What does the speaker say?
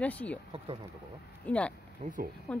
らしいよ。角田さんとかは？いない。嘘。本。